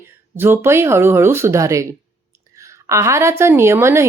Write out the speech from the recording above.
झोपही हळूहळू सुधारेल. आहाराचं नियमनही.